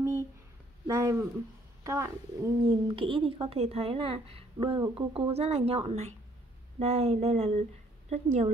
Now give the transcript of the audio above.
Đây, các bạn nhìn kỹ thì có thể thấy là đuôi của Cucu rất là nhọn này. Đây là rất nhiều.